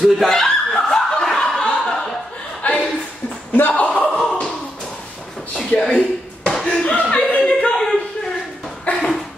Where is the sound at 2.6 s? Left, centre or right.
Left.